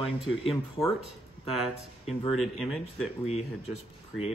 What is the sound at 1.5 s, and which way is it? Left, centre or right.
Speech, centre.